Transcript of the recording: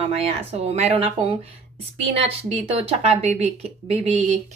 Mamaya. So, mayroon akong spinach dito, tsaka baby.